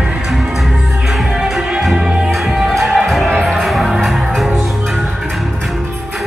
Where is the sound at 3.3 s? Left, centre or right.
Centre.